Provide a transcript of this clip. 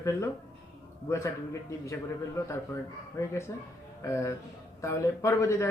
ফেললো, ভুয়া সার্টিফিকেট দিয়ে ভিসা করে ফেললো, তারপর হয়ে গেছে। তাহলে পরবর্তীতে।